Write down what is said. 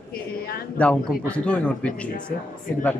Da un compositore norvegese, Edvard.